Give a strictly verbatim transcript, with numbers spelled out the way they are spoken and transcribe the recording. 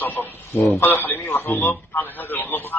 قال الحليمي رحمه الله: معنى هذا والله.